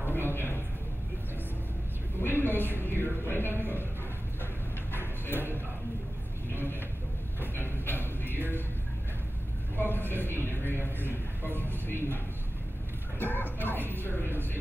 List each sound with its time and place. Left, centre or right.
0.0 s music: left
2.1 s a woman's voice: left
6.5 s a sound: left
7.5 s music: left
9.8 s a sound: left
11.6 s speech: left
13.2 s music: left